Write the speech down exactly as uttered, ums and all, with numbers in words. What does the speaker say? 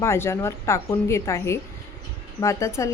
भाज्यांवर टाकून घेत आहे. भाताचा.